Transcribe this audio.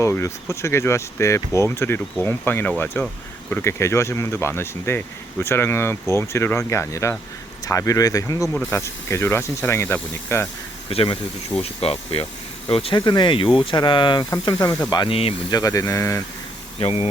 스포츠 개조하실 때 보험 처리로 보험빵이라고 하죠. 그렇게 개조하신 분도 많으신데 이 차량은 보험 처리로 한 게 아니라 자비로 해서 현금으로 다 개조를 하신 차량이다 보니까 그 점에서도 좋으실 것 같고요. 그리고 최근에 이 차량 3.3에서 많이 문제가 되는 경우.